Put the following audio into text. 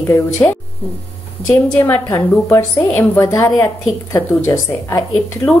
ગયું છે. જેમ જેમ આ ઠંડુ પડશે એમ વધારે આ થીક થતું જશે. આ એટલું